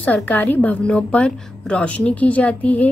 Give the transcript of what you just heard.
सरकारी भवनों पर रोशनी की जाती है।